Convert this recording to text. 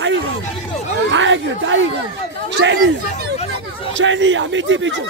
დაიღალე. აი ეგრე დაიღალე. შენია. შენია, მიდი ბიჭო.